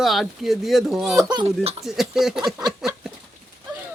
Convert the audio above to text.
আটকিয়ে দিয়ে ধোঁয়া ফু দিচ্ছে।